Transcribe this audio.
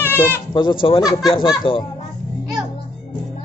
Basa Jawa ini gebyar sodo.